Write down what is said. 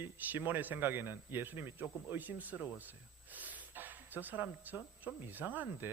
시몬의 생각에는 예수님이 조금 의심스러웠어요. 저 사람 좀 이상한데?